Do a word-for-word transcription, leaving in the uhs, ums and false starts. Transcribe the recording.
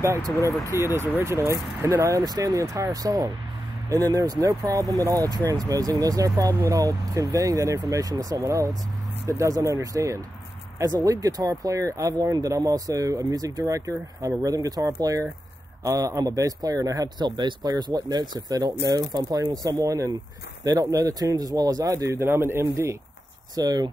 Back to whatever key it is originally, and then I understand the entire song. And then there's no problem at all transposing. There's no problem at all conveying that information to someone else that doesn't understand. As a lead guitar player, I've learned that I'm also a music director. I'm a rhythm guitar player. Uh, I'm a bass player, and I have to tell bass players what notes if they don't know. If I'm playing with someone and they don't know the tunes as well as I do, then I'm an M D. So